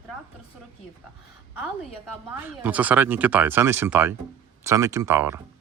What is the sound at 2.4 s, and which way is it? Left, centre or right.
Speech, centre.